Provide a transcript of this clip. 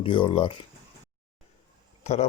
Diyorlar.